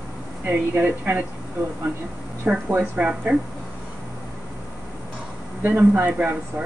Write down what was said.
There, you got it. Trying to tiptoe up on you. Turquoise Raptor. Venom High Braavosaur.